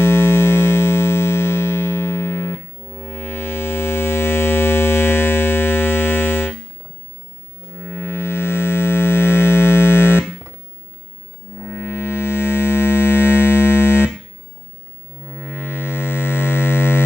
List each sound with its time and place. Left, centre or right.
0.0 s music: left
7.8 s music: left
11.7 s music: left
15.4 s music: left